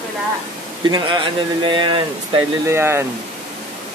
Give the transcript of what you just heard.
Wala. Pinang-aano nila yan. Style nila yan.